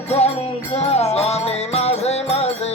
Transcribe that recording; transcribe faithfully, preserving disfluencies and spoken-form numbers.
स्वामींचा. स्वामी माझे माझे.